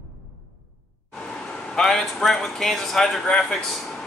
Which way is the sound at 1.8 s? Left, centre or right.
Centre.